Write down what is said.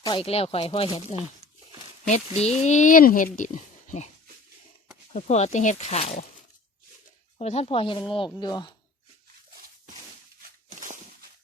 พออีกแล้วข่อยพ่อเห็ดหนึ่ง เห็ดดินเห็ดดินนี่ ข่อยพ่อแต่เห็ดขาว ข่อยท่านพ่อเห็ดโงกอยู่